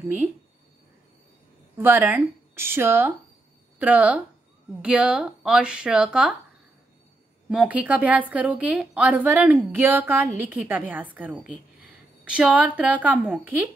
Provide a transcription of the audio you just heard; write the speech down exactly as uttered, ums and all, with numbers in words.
में वर्ण क्ष, त्र, ज्ञ और श का मौखिक अभ्यास करोगे और वर्ण ज्ञ का लिखित अभ्यास करोगे। क्ष और त्र का मौखिक।